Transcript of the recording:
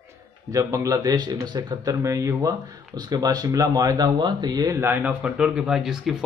जब बांग्लादेश 1971 में ये हुआ, उसके बाद शिमला मुआहिदा हुआ, तो ये line of control के बाद जिसकी।